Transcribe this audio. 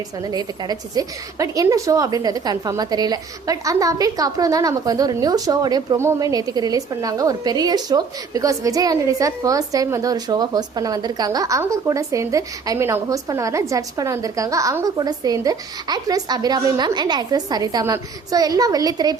வந்து நேற்று கிடச்சிச்சு. பட் என்ன ஷோ அப்படின்றது கன்ஃபார்மாக தெரியல. பட் அந்த அப்டேட்க்கு அப்புறம் தான் நமக்கு வந்து ஒரு நியூ ஷோவோடைய ப்ரொமோமே நேற்றுக்கு ரிலீஸ் பண்ணாங்க. ஒரு பெரிய show, because Vijay Antony sir first time வந்து ஒரு ஷோவை ஹோஸ்ட் பண்ண வந்திருக்காங்க. அவங்க கூட சேர்ந்து, ஐ மீன் அவங்க ஹோஸ்ட் பண்ண வரல, ஜட்ஜ் பண்ண வந்திருக்காங்க. அவங்க கூட சேர்ந்து actress Abirami ma'am and actress Saritha ma'am. So எல்லா வெள்ளித்திரை.